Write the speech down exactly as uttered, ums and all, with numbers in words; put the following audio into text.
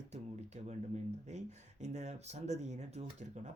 முடிக்க வேண்டும் என்பதை இந்த சந்ததியினர் யோசிச்சிருக்கணும்.